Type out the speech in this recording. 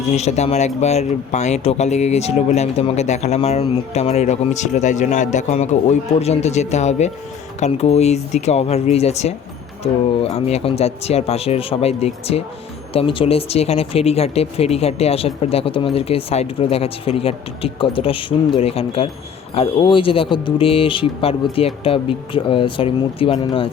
জিনিসটাতে আমার একবার পায়ে টোকা লেগে গেছিলো বলে আমি তোমাকে দেখালাম, আর মুখটা আমার এরকমই ছিল তাই জন্য। আর দেখো আমাকে ওই পর্যন্ত যেতে হবে, কারণ কি ওই দিকে ওভারব্রিজ আছে। তো আমি এখন যাচ্ছি আর পাশের সবাই দেখছে। তো আমি চলে এসেছি এখানে ফেরিঘাটে। ফেরিঘাটে আসার পর দেখো তোমাদেরকে সাইড করে দেখাচ্ছি ফেরিঘাটটা ঠিক কতটা সুন্দর এখানকার। আর ওই যে দেখো দূরে শিব পার্বতী একটা মূর্তি বানানো আছে।